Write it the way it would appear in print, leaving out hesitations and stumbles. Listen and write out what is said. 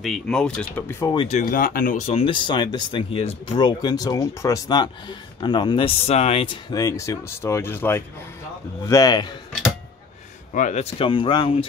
the motors. But before we do that, I notice on this side this thing here is broken, so I won't press that. And on this side, there you can see what the storage is like there. Right, let's come round.